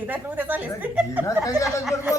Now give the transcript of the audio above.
नाही उद्या चालेल. घेणार काही आता बरोबर.